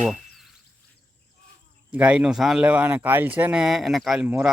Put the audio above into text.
ગાયનું સાણ લેવા અને કાલ છે ને એને કાલ મોરા.